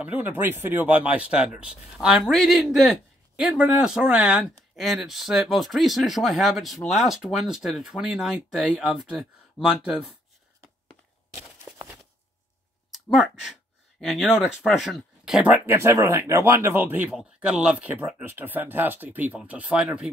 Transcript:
I'm doing a brief video by my standards. I'm reading the Inverness Arran, and it's the most recent issue I have. It's from last Wednesday, the 29th day of the month of March. And you know the expression, Cape Breton gets everything. They're wonderful people. Gotta love Cape Bretoners. They're fantastic people. Just finer people.